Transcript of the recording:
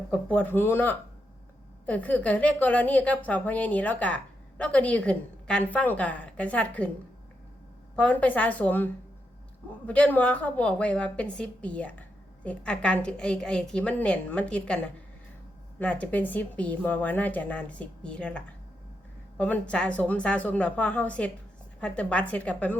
ก็ปวดหูเนาะ เออคือก็เรียกกรณีกับสาวพ่อใหญ่นี่แล้วก็ดีขึ้น การฟังก็ชัดขึ้น พอมันไปสะสม จนหมอเขาบอกไว้ว่าเป็น10 ปีอะ อาการที่ไอ้ที่มันแน่นมันติดกันนะ น่าจะเป็น10 ปีหมอว่าน่าจะนาน10 ปีแล้วล่ะ เพราะมันสะสมสะสมแล้วพอเฮาเสร็จพัตบัตรเสร็จกลับไปมัน